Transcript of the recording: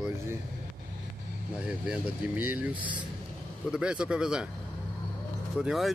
Hoje na revenda de milhos. Tudo bem, seu Piovesan? Tudo em ordem?